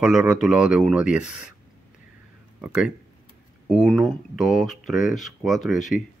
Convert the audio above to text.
Lo he rotulado de 1 a 10. Ok. 1, 2, 3, 4 y así.